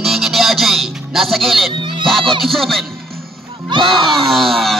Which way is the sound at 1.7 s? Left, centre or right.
Right.